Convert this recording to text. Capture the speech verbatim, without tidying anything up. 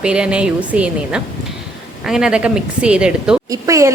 തന്നെ യൂസ് ചെയ്യുന്നതെന്ന്. അങ്ങനെ അതൊക്കെ മിക്സ് ചെയ്തെടുത്തു. ഇപ്പോൾ ഈ.